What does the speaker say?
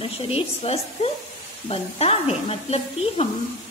शरीर स्वस्थ बनता है। मतलब कि हम।